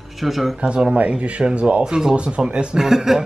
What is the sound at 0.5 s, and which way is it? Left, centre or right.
Speech, right.